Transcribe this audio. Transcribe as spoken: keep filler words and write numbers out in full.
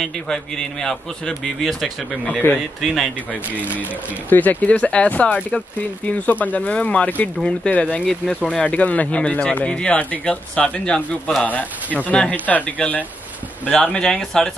Ninety five की range में आपको सिर्फ बीवीएस टेक्सटाइल पे मिलेगा। ये three ninety five की रेंज में देखिए। तो ये चेक कीजिए, वैसे ऐसा आर्टिकल तीन सौ पंचानवे में मार्केट ढूंढते रह जाएंगे, इतने सोने आर्टिकल नहीं मिलने वाले हैं। कीजिए आर्टिकल साटिन जाम के ऊपर आ रहा है, इतना हिट आर्टिकल है। बाजार में जाएंगे साढ़े।